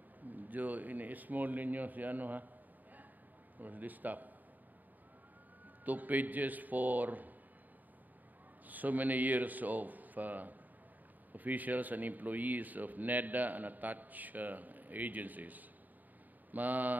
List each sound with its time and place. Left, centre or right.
0.3 s speech: right
3.5 s speech: right
5.9 s speech: right
8.6 s speech: right